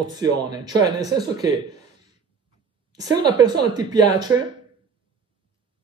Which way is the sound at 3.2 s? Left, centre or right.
Centre.